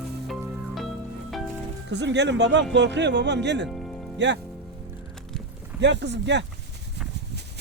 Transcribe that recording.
Kızım gelin, babam korkuyor, babam gelin. Gel. Gel kızım gel.